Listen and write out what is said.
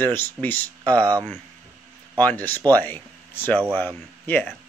Be on display. So, yeah.